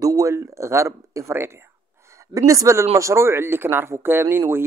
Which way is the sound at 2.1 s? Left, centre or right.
Right.